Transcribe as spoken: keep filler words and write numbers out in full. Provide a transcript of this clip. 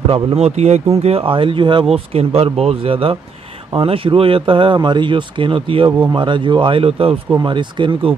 Problem होती है, क्योंकि ऑयल जो है वो स्किन पर बहुत ज़्यादा आना शुरू हो जाता है। हमारी जो स्किन होती है वो हमारा जो ऑयल होता है उसको हमारी स्किन के।